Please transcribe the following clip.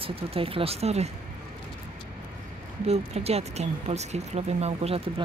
Tutaj klasztory. Był pradziadkiem polskiej królowej Małgorzaty.